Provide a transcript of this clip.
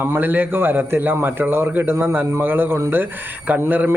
നമ്മളിലേക്ക് വരത്തില്ല. മറ്റുള്ളവർക്ക് കിട്ടുന്ന നന്മകൾ കൊണ്ട് കണ്ണിറുമി.